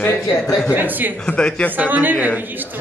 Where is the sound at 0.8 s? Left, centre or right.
Right.